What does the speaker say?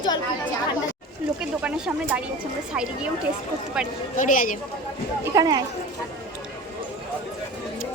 লোকের দোকানের সামনে দাঁড়িয়ে আছে, আমরা সাইডে গিয়েও টেস্ট করতে পারি। ঠিক আছে। এখানে আয়।